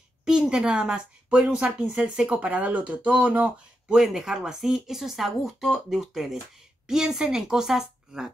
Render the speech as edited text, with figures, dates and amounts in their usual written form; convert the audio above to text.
Pinten nada más. Pueden usar pincel seco para darle otro tono, pueden dejarlo así. Eso es a gusto de ustedes. Piensen en cosas rápidas.